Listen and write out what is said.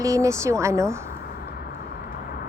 Linis yung ano.